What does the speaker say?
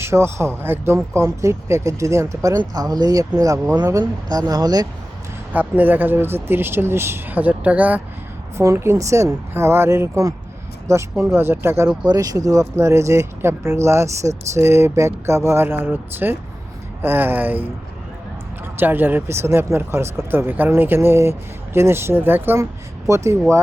সহ একদম complete package যদি আনতে পারেন তাহলেই আপনি লাভবান হবেন। তা না হলে আপনি দেখা যাবে যে 30-40 হাজার টাকা ফোন কিনছেন, আবার এরকম 10-15 হাজার টাকার উপরে শুধু আপনার এই যে টেম্পার গ্লাস হচ্ছে, ব্যাক কাভার আর হচ্ছে এই চার্জারের পিছনে আপনার খরচ করতে হবে। কারণ এখানে জিনিস দেখলাম প্রতি।